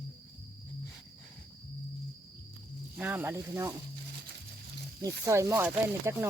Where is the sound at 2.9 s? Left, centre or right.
Centre.